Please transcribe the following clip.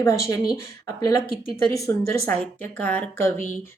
भाषेने आपल्याला कितीतरी सुंदर साहित्यकार, कवी.